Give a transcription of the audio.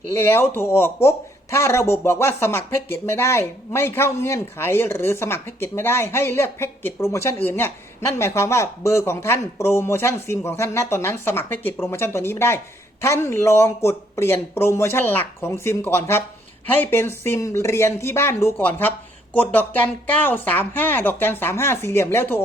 แล้วโทรออกปุ๊บถ้าระบบบอกว่าสมัครแพ็กเกจไม่ได้ ไม่เข้าเงื่อนไขหรือสมัครแพ็กเกจไม่ได้ให้เลือกแพ็กเกจโปรโมชั่นอื่นเนี่ยนั่นหมายความว่าเบอร์ของท่านโปรโมชั่นซิมของท่านณตอนนั้นสมัครแพ็กเกจโปรโมชั่นตัวนี้ไม่ได้ ท่านลองกดเปลี่ยนโปรโมชั่นหลักของซิมก่อนครับ ให้เป็นซิมเรียนที่บ้านดูก่อนครับ กดดอกจัน 935 ดอกจัน 35 สี่เหลี่ยมแล้วโทร